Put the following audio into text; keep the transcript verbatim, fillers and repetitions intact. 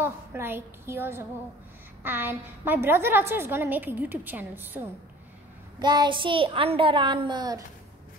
Like years ago. And my brother also is gonna make a YouTube channel soon. Guys, see Under Armour.